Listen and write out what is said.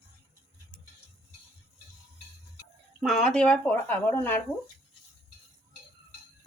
মাওয়া দেওয়ার পর আবারও নাড়ব।